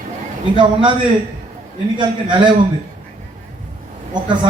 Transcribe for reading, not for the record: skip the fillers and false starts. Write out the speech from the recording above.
ఇంకా ఉన్నది ఎన్నికలకి నెలే ఉంది. ఒక్కసారి.